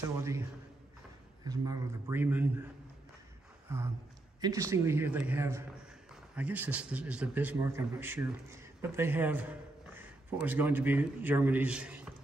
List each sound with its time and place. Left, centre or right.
1.4 s a man's voice: centre
3.6 s a sound: centre
4.4 s a man's voice: centre